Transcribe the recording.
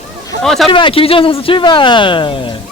자, 출발! 김지현 선수 출발!